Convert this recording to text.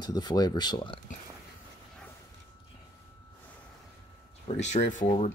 To the Flavor Select. It's pretty straightforward.